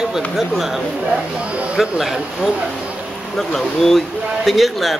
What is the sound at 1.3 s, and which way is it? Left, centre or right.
Speech, right.